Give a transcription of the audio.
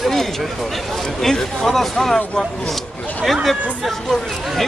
Ինձ պատասխան ա ուղարկում։ Այն դեպքում, երբ որ։